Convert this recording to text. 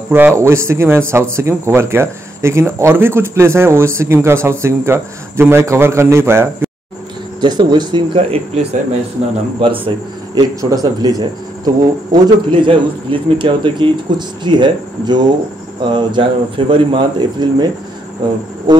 पूरा waste Sikkim and south Sikkim cover किया, लेकिन और भी कुछ प्लेस है वेस्ट सिक्किम का, साउथ सिक्किम का, जो मैं कवर कर नहीं पाया। जैसे वेस्ट सिक्किम का एक प्लेस है, मैं सुना नाम बरसई, एक छोटा सा विलेज है। तो वो जो विलेज है उस विलेज में क्या होता है कि कुछ ट्री है जो फरवरी मंथ अप्रैल में वो।